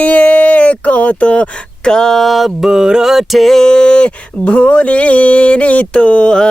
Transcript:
কত কাব্য রটে, ভুলিনি তো।